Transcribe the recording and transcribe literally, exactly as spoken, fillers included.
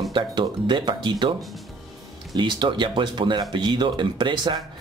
Contacto de Paquito. Listo, ya puedes poner apellido, empresa.